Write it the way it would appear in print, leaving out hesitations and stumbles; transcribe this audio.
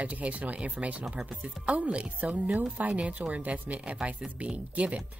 Educational and informational purposes only, so no financial or investment advice is being given.